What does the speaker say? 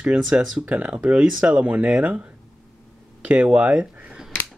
Suscríbanse a su canal. Pero ahí está la moneda. Qué guay.